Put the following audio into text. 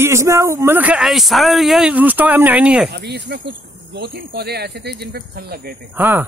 इसमें मतलब सारा ये रूटस्टॉक M9 ही है। अभी इसमें कुछ 2-3 पौधे ऐसे थे जिन पे फल लग गए थे। हाँ।